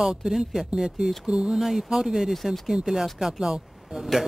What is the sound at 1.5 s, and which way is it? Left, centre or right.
Speech, centre.